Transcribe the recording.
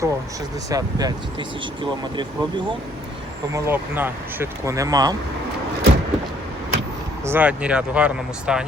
165 тисяч кілометрів пробігу. Помилок на щитку нема. Задній ряд в гарному стані.